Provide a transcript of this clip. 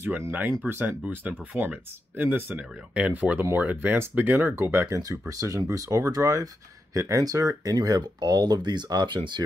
You a 9% boost in performance in this scenario. And for the more advanced beginner, go back into Precision Boost Overdrive, hit enter, and you have all of these options here.